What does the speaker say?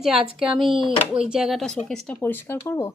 যে আজকে আমি ওই জায়গাটা শোকেসটা পরিষ্কার করব।